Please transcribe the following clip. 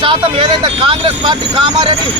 శాతం ఏదైతే కాంగ్రెస్ పార్టీ కామారెడ్డి.